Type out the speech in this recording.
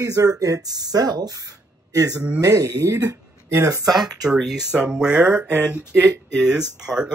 Laser itself is made in a factory somewhere, and it is part